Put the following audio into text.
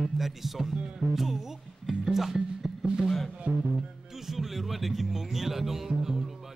Ladison. Tout ça. Ouais. Toujours le roi de Kimongila, donc.